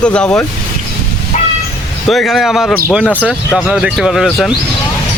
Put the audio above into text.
তো যাবোই। তো এখানে আমার বোন আছে, তো আপনারা দেখতে পারবেন।